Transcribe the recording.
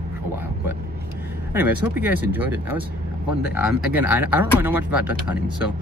a while. But anyways, hope you guys enjoyed it. That was a fun day. Again, I don't really know much about duck hunting, so.